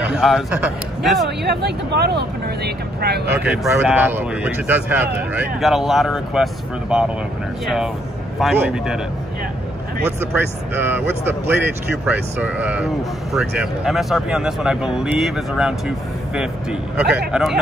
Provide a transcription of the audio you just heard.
No, you have like the bottle opener that you can pry with. Okay, pry with the bottle opener, which it does have that, right? Yeah. We got a lot of requests for the bottle opener, so finally we did it. Yeah. What's the price? What's the BladeHQ price, for example? MSRP on this one, I believe, is around $250. Okay. I don't